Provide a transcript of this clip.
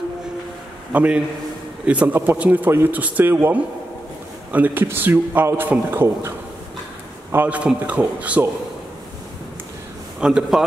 I mean, it's an opportunity for you to stay warm, and it keeps you out from the cold. Out from the cold. So, and the part.